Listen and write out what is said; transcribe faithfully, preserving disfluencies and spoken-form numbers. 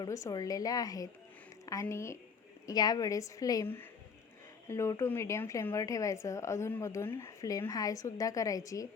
सोडलेल्या आहेत. आणि यावेळेस flame low to medium फ्लेमवर ठेवायचं, अधूनमधून फ्लेम हायसुद्धा करायची.